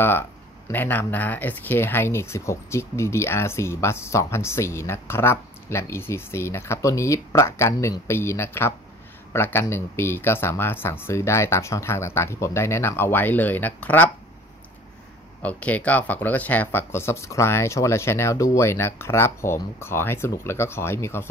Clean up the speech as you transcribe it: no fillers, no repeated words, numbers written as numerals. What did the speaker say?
แนะนำนะ SK Hynix 16 GB DDR4 Bus 2004 นะครับ RAM ECC นะครับ ตัวนี้ประกัน 1 ปีนะครับ ประกัน 1 ปีก็สามารถสั่งซื้อได้ตามช่องทางต่างๆ ที่ผมได้แนะนำเอาไว้เลยนะครับ โอเค ก็ฝากกดไลค์กดแชร์ ฝากกด subscribe ช่องวันละ Channel ด้วยนะครับผมขอให้สนุกแล้วก็ขอให้มีความสุข